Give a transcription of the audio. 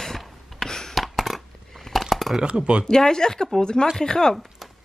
Hij is echt kapot. Ja, hij is echt kapot. Ik maak geen grap.